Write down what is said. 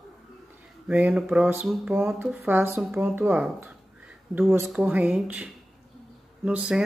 Venho no próximo ponto, faço um ponto alto. Duas correntes no centro.